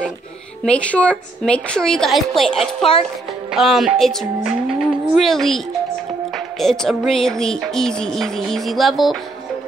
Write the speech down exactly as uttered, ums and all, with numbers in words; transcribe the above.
Make sure, make sure you guys play X Park. Um, it's really, it's a really easy, easy, easy level.